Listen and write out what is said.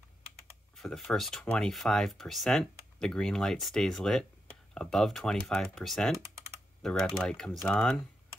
For the first 25%, the green light stays lit. Above 25%, the red light comes on.